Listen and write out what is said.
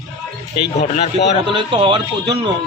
এই ঘটনার পর মতনৈক্য হওয়ার জন্য।